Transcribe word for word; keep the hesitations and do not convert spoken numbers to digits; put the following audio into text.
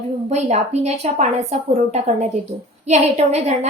मुंबईला पिण्याच्या पाण्याचा पुरवठा करण्यात येतो. या हेटवणे धरणा.